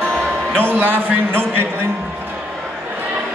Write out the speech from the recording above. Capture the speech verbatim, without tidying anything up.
No laughing, no giggling.